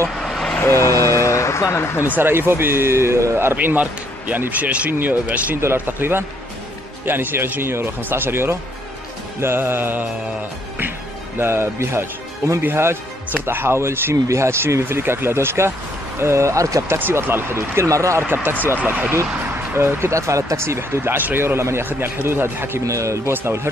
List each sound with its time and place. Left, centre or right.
0.2 s vehicle: centre
1.0 s a sound: left
2.1 s speech: right
3.5 s speech: right
5.6 s speech: right
11.3 s speech: right
16.9 s speech: right
18.2 s speech: right
19.7 s speech: right
21.5 s speech: right
22.8 s speech: right
23.3 s speech: right